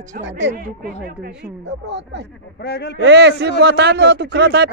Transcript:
Tirar do corredor Júnior. Ei, se botar no outro canto, vai.